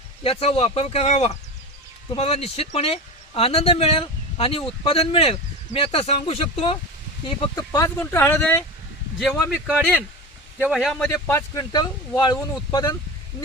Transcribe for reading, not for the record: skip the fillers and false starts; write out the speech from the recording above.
याचा वापर करावा. तुम्हाला निश्चितपणे आनंद मिळेल आणि उत्पादन मिळेल. मी आता सांगू शकतो की ही फक्त 5 गुंठ हळद आहे. जेव्हा मी काढेन तेव्हा ह्यामध्ये 5 क्विंटल वाळवून उत्पादन.